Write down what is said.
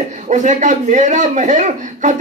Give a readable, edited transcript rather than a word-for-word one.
उसने कहा मेरा महर।